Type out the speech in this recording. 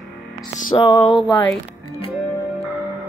So, like,